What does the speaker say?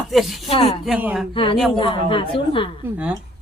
ค่ะ ยังว่า 515 505 ฮะ